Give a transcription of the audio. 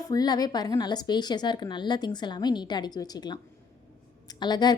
ஃபுல்லாகவே பாருங்கள், நல்லா ஸ்பேஷியஸாக இருக்குது. நல்ல திங்ஸ் எல்லாமே நீட்டாக அடுக்கி வச்சுக்கலாம். அழகாக.